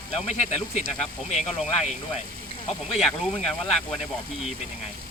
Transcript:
แล้วไม่ใช่แต่ลูกศิษย์นะครับ ผมเองก็ลงลากเองด้วย เพราะผมก็อยากรู้เหมือนกันว่าลากอวนในบ่อ PE เป็นยังไง